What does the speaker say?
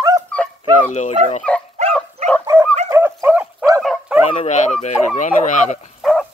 Come here, little girl. Run the rabbit, baby. Run the rabbit.